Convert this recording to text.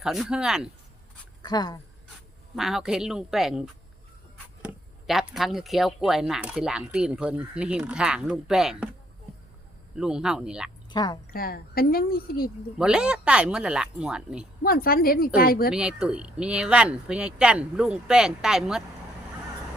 เขาเฮือน ค่ะ มาเฮาก็เห็นลุงแป้ง จับถังเขียวกล้วยน้ำสิล้างตีนเพิ่นในหิมทางลุงแป้ง ลุงเฮานี่ล่ะ ค่ะ ค่ะเพิ่นยังมีชีวิตอยู่ บ่แล้วตายหมดแล้วล่ะหมวดนี่ ม่วนฝันเห็นนี่ตายเบิด แม่ใหญ่ตุ้ยแม่ใหญ่วันพ่อใหญ่จันลุงแป้งตายหมด